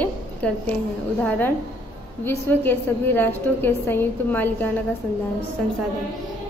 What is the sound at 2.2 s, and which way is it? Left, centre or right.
A woman's voice, centre.